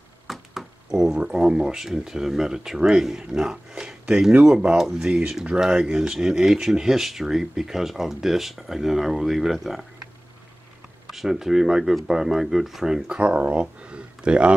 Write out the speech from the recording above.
Over almost into the Mediterranean. Now, they knew about these dragons in ancient history because of this, and then I will leave it at that. Sent to me by my good friend Carl. They